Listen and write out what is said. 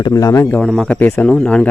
மட்டும் இல்லாமல் கவனமாக பேசணும். 4.